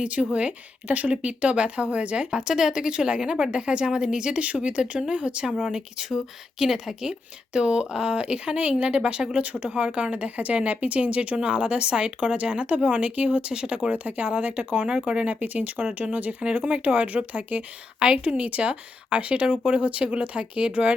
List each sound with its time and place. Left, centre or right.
0.0 s speech: right
13.9 s speech: right
15.4 s speech: right
18.0 s speech: right